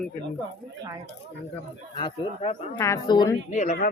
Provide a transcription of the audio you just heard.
50 ครับ 50 นี่แหละครับ